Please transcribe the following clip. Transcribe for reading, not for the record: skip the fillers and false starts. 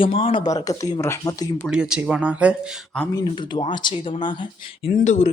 அதிகமான பரக்கத்தையும் ரஹ்மத்தையும் பொழியச் செய்வானாக. ஆமீன் என்று துஆ செய்தவனாக இந்த ஒரு.